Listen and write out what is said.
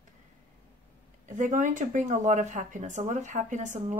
They're going to bring a lot of happiness, a lot of happiness and a